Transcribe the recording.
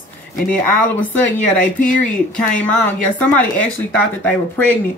And then all of a sudden, yeah, they period came on. Yeah, somebody actually thought that they were pregnant.